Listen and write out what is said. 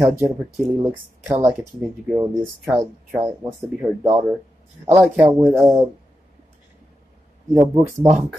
How Jennifer Tilly looks kind of like a teenage girl in this, wants to be her daughter. I like how when you know, Brooke's mom